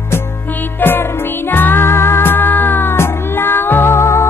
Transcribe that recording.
Y terminar la